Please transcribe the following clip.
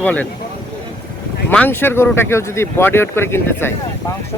বলেন, মাংসের গরুটা কেউ যদি বডি ওয়েট করে কিনতে চায়? মাংস।